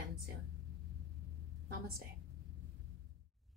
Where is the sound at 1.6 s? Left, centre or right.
Right.